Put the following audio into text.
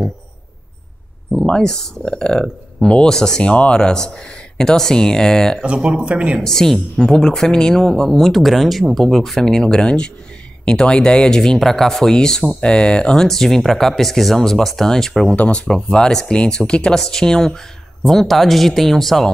Mais moças, senhoras. Então, assim... Mas um público feminino? Sim, um público feminino muito grande, um público feminino grande. Então a ideia de vir para cá foi isso. Antes de vir para cá, pesquisamos bastante, perguntamos para vários clientes o que que elas tinham vontade de ter em um salão.